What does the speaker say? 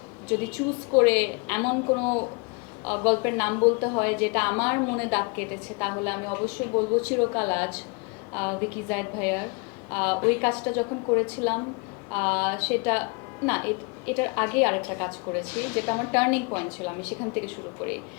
যদি চুজ করে এমন কোনো গল্পের নাম বলতে হয় যেটা আমার মনে দাগ কেটেছে, তাহলে আমি অবশ্যই বলবো চিরকাল আজ, ভিকি জায়েদ ভাইয়ার। ওই কাজটা যখন করেছিলাম, সেটা না, এটার আগে আরেকটা কাজ করেছি যেটা আমার টার্নিং পয়েন্ট ছিল, আমি সেখান থেকে শুরু করি।